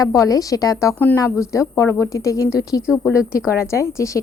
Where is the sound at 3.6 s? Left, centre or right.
Left.